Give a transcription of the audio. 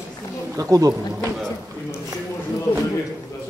Как удобно.